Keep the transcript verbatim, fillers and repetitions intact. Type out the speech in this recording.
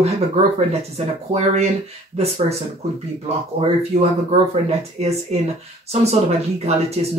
Have a girlfriend that is an Aquarian, this person could be blocked. Or if you have a girlfriend that is in some sort of a legalities.